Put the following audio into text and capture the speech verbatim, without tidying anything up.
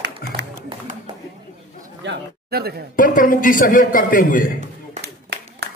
पूर्व प्रमुख जी सहयोग करते हुए।